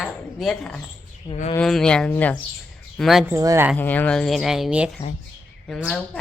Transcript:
બેઠા મમ્મી આમ જો માથું ઓલા હે, અમારા બેન અહીં બેઠા. એમાં.